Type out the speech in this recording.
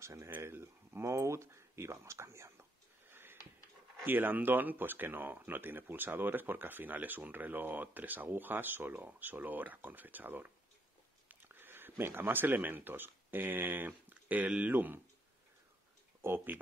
En el mode y vamos cambiando. Y el andón, pues que no tiene pulsadores porque al final es un reloj tres agujas, solo hora con fechador. Venga, más elementos. El lume o.